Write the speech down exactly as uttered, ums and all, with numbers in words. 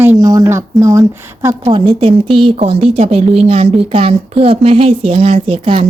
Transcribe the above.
ให้นอนหลับนอนพักผ่อนได้เต็มที่ก่อนที่จะไปลุยงานลุยการเพื่อไม่ให้เสียงานเสียการ